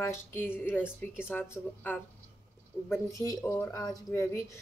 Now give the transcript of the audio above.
की रेसिपी के साथ आप बनी थी और आज मैं भी।